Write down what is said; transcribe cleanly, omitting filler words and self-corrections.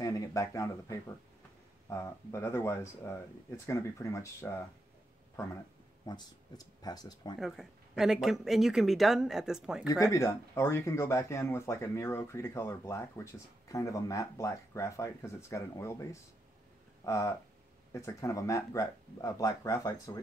Sanding it back down to the paper. But otherwise, it's going to be pretty much permanent once it's past this point. Okay. And it can, and you can be done at this point, correct? You could be done. Or you can go back in with like a Nero Cretacolor black, which is kind of a matte black graphite because it's got an oil base. It's a kind of a matte black graphite, so